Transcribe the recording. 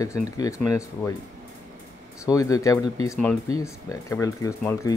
X into Q, X minus Y. So இது capital P small p, capital Q small q.